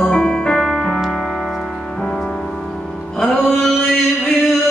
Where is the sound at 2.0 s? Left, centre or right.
Centre.